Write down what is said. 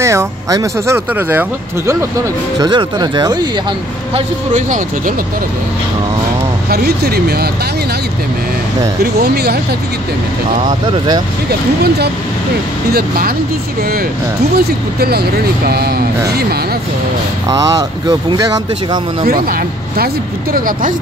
해요? 아니면 스스로 떨어져요? 저절로 떨어져요. 저절로 떨어져요? 거의 한 80% 이상은 저절로 떨어져요. 하루 이틀이면 땀이 나기 때문에. 네. 그리고 어미가 핥아주기 때문에. 저절로. 아, 떨어져요? 그러니까 두 번 잡을 이제 많은 두수를 네. 두 번씩 붙들라 그러니까 네. 일이 많아서. 아, 그 붕대 감듯이 가면은 그러면 다시 붙들어가 다시.